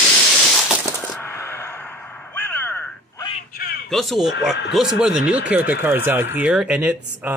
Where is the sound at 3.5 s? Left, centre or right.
Left.